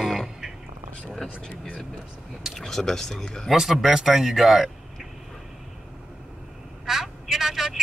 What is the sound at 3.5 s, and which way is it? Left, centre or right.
Speech, centre.